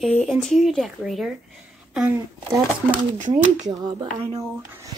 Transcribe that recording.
A interior decorator, and that's my dream job. I know.